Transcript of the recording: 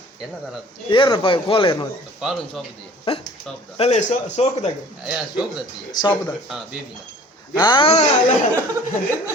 ಏನದಲ್ಲ. ಏರ್ನಪ್ಪ ಕೋಲ ಏರ್ನ? ಪಾಲೊಂದು ಶಾಪ್ ಇದೆ, ಶಾಪ್. ಅಲ್ಲೇ ಸೋಕದಾಗ. ಶಾಪ್ ದತ್ತಿ. ಶಾಪ್ದ. ಹಾ, ಬೇಬಿನ. ಹಾ.